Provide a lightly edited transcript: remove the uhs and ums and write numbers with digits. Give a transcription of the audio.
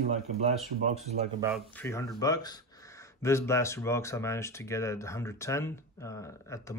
Like a blaster box is like about 300 bucks. This blaster box I managed to get at 110 at the